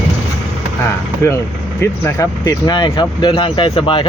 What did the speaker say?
เครื่องฟิตนะครับ ติดง่ายครับ เดินทางไกลสบายครับ